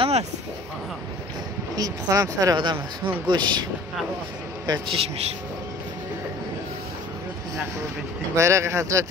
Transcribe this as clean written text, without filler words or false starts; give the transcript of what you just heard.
است. این بخورم سر آدم است. اون گوش یا چشمش. بیرق حضرت.